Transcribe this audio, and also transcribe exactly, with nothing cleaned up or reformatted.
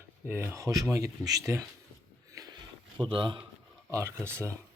E, hoşuma gitmişti. Bu da arkası.